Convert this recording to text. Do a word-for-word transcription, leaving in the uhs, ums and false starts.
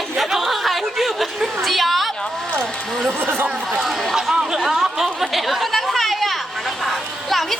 เขาคือใคร จียอบ คนนั้นใครอ่ะ หลังพี่